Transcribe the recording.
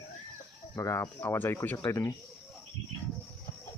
बघा, आवाज ऐकू शकताय तुम्ही.